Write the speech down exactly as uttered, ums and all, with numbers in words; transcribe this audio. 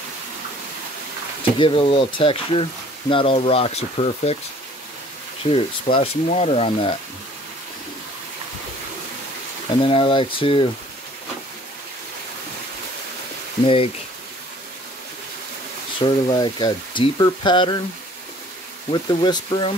To give it a little texture. Not all rocks are perfect. Shoot, splash some water on that. And then I like to make sort of like a deeper pattern with the whisk broom.